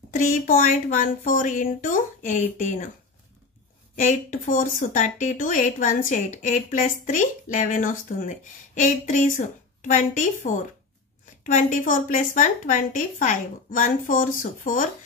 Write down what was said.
3.14 into 18, 8 fours 32, 8 ones 8, 8 plus 3 11 వస్తుంది. 8 threes 24, 24 plus 1 25, 1 fours 4.